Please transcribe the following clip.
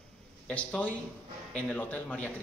Estoy en el Hotel María Cristina.